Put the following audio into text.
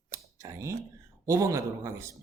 자, 5번 가도록 하겠습니다.